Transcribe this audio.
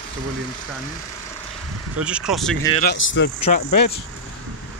Sir William Stanier. So just crossing here, that's the track bed.